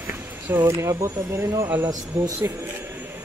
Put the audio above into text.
So niabot ta diri no alas 12.